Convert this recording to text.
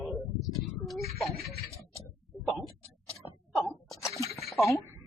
Pong. Pong. Pong. Pong.